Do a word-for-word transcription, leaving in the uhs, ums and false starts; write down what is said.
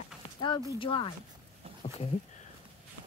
That would be dry. Okay.